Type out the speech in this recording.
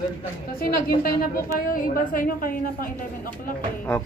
Kasi naghintay na po kayo. Iba sa inyo kanina pang 11 o'clock eh. Opo.